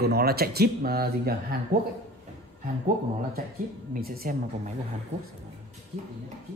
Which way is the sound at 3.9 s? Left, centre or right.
Right.